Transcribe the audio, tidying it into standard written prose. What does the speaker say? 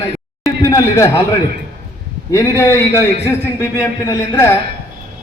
ನಲ್ಲಿ ಇದೆ ಆಲ್ರೆಡಿ. ಏನಿದೆ ಈಗ ಎಕ್ಸಿಸ್ಟಿಂಗ್ ಬಿಬಿಎಂಪಿನಲ್ಲಿ ಅಂದ್ರೆ.